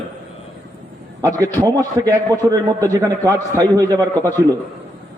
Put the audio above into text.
আজকে 6 মাস থেকে 1 বছরের মধ্যে যেখানে কাজ স্থায়ী হয়ে যাবার কথা ছিল,